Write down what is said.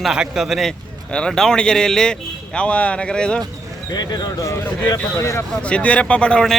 ಹಾಕ್ತಾ ಇದ್ದೀನಿ ದಾವಣಗೆರೆಯಲ್ಲಿ. ಯಾವ ನಗರ ಇದು? ಸಿದ್ದವೀರಪ್ಪ ಬಡಾವಣೆ.